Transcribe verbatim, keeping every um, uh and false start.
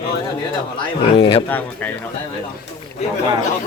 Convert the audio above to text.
นี่ครับ ตั้งไกลเนาะ บอกว่า